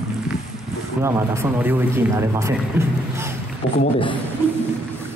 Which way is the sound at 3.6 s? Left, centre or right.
Left.